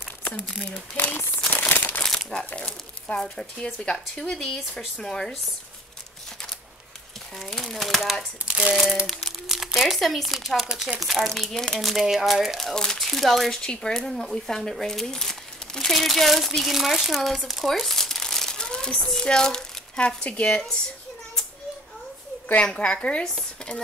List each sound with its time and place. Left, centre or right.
0.9 s speech: left
1.5 s crumpling: left
2.1 s speech: centre
7.3 s speech: centre
8.5 s speech: centre
10.7 s speech: centre
11.0 s speech: centre
11.5 s speech: centre
11.8 s speech: centre
12.7 s a child's voice: centre
22.6 s a woman's voice: centre